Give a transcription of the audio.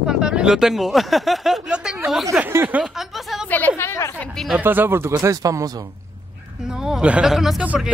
Juan Pablo. Lo tengo. Lo tengo. Han pasado Se le sale lo argentino. Ha pasado por tu casa, es famoso. No, lo conozco porque